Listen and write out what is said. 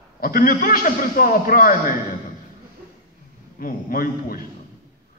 А ты мне точно прислала правильный этот? Ну, мою почту.